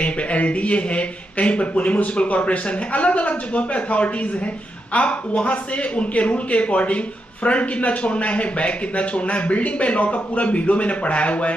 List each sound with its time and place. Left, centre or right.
0.0 s a man's voice: left